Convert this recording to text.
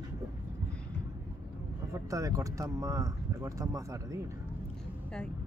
A falta de cortar más sardinas. Ay.